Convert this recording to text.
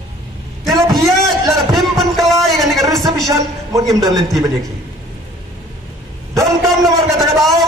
Te la phi ïaid, lada phim pynkylla ïa kane ka reservation, mut ngim don lynti ban ïakhih. Donkam namar kata ka daw